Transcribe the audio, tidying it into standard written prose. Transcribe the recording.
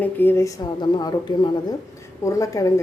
கீரை சாதம் ஆரோக்கியமானது. உருளைக்கிழங்கு.